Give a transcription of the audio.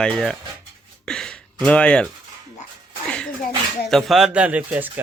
આયા નો આયલ તો ફરદાન રિફ્રેશ.